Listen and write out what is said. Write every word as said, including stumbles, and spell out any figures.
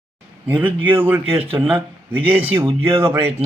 నిరుద్యోగులు చేస్తున్న విదేశీ ఉద్యోగ ప్రయత్నాలు.